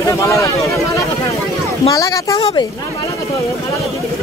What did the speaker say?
মালা গাঁথা হবে।